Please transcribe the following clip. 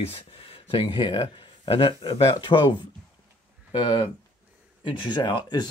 thing here, and at about 12 inches out is